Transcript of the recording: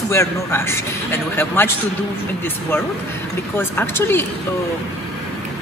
We are no rush, and we have much to do in this world, because actually.